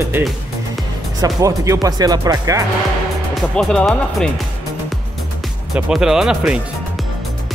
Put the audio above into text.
Essa porta aqui eu passei ela pra cá. Essa porta era lá na frente. Essa porta era lá na frente.